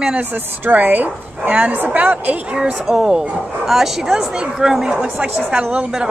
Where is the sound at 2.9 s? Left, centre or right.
Centre.